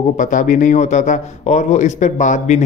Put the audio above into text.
को पता भी नहीं होता था और वो इस पर बात भी नहीं।